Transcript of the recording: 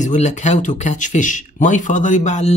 يقول لك how to catch fish، my father يبقى.